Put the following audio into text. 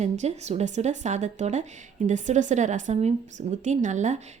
செஞ்சு சுட சுட சாதத்தோட இந்த சுட சுட ரசமையும் ஊற்றி நல்லா.